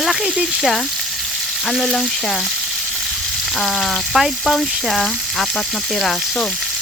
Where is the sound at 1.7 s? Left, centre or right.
Centre.